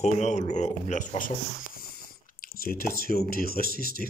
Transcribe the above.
Cola oder um das Wasser. Seht jetzt hier um die Rösti-Sticks.